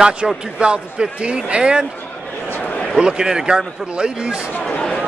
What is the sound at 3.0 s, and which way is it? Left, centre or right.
Speech, centre.